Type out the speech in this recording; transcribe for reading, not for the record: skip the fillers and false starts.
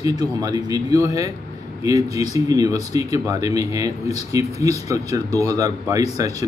ये जो हमारी वीडियो है ये जीसी यूनिवर्सिटी के बारे में है। इसकी fees structure 2022 session.